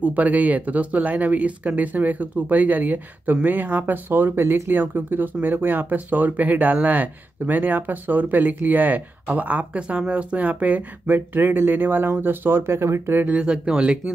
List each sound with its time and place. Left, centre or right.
0.0 s speech: right
13.4 s speech: centre